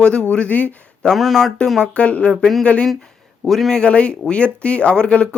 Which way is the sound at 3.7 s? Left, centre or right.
Left.